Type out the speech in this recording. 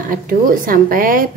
Aduk sampai